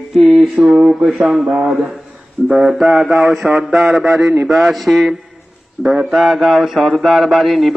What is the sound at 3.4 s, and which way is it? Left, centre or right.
Mantra, centre.